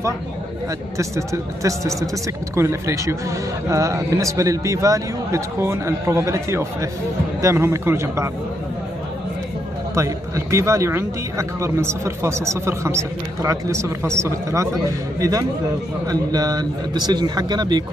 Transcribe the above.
ال test statistic بتكون ال F ratio. بالنسبة لل P value بتكون ال probability of F، دائما هم يكونوا جنب بعض. طيب، ال P value عندي أكبر من 0.05، طلعت لي 0.03، إذا ال decision حقنا بيكون.